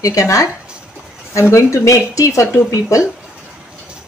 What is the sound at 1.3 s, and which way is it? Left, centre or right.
Speech, left.